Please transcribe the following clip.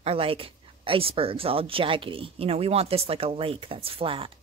are like icebergs, all jaggedy. You know, we want this like a lake that's flat.